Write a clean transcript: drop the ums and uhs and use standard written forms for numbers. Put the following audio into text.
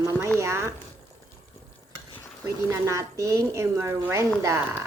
Mamaya, pwede na nating i-merenda.